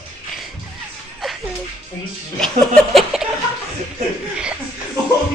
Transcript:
Onu.